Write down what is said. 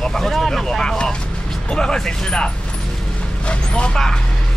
500块，500吼，500块谁吃的？500。